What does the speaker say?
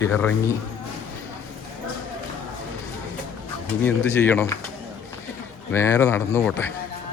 ഇറങ്ങി. ഇനി എന്ത് ചെയ്യണം? നേരെ നടന്നു പോട്ടെ.